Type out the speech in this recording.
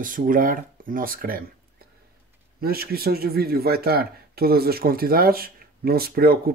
Segurar o nosso creme. Nas descrições do vídeo vai estar todas as quantidades, não se preocupe.